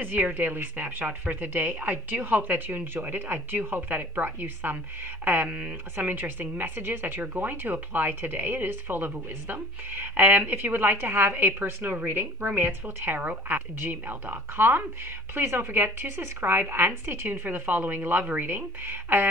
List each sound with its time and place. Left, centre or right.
0.0 s speech: right